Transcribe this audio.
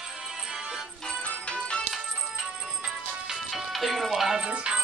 Don't even know why I have this.